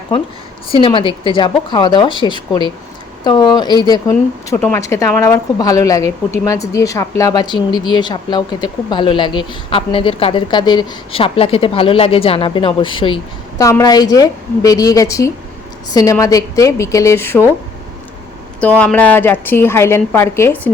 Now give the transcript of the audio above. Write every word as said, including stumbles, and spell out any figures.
এখন সিনেমা দেখতে যাব খাওয়া দাওয়া শেষ করে। তো এই দেখুন, ছোটো মাছ খেতে আমার আবার খুব ভালো লাগে। পুঁটি মাছ দিয়ে শাপলা বা চিংড়ি দিয়ে শাপলাও খেতে খুব ভালো লাগে। আপনাদের কাদের কাদের শাপলা খেতে ভালো লাগে জানাবেন অবশ্যই। তো আমরা এই যে বেরিয়ে গেছি সিনেমা দেখতে, বিকেলের শো। তো আমরা যাচ্ছি হাইল্যান্ড পার্কে।